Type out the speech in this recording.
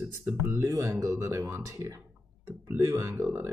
It's the blue angle that I want here. The blue angle that I